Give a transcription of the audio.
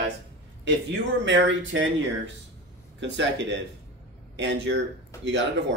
If you were married 10 years consecutive and you got a divorce,